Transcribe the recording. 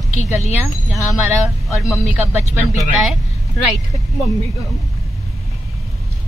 की गलियां जहाँ हमारा और मम्मी का बचपन बीता है। राइट। मम्मी का।